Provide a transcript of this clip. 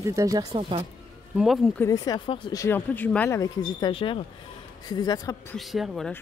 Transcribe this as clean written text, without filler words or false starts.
Étagères sympas. Moi, vous me connaissez à force, j'ai un peu du mal avec les étagères. C'est des attrape-poussières, voilà.